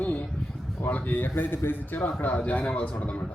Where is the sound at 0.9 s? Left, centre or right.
Left.